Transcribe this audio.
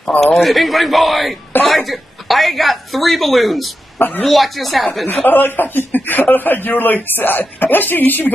Oh. Inkling boy! I got 3 balloons. What just happened? I like how you were like, I guess you should be.